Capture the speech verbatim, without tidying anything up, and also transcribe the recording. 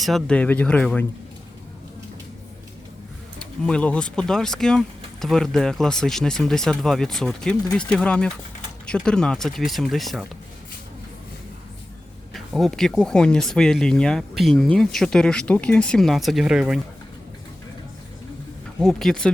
дев'ять гривень. Мило господарське, тверде, класичне, сімдесят два відсотки, двісті грамів, чотирнадцять вісімдесят. Губки кухонні «Своя лінія», пінні, чотири штуки, сімнадцять гривень. Губки.